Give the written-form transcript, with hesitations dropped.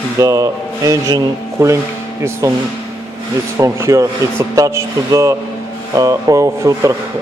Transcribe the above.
The engine cooling is from here. It's attached to the oil filter.